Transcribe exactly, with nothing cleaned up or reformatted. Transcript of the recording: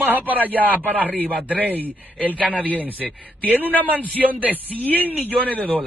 Más para allá, para arriba, Drake, el canadiense, tiene una mansión de cien millones de dólares.